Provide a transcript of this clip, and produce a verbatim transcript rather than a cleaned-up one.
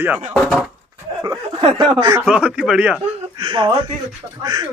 बहुत ही बढ़िया, बहुत ही।